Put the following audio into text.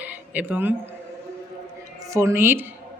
এবং পনির।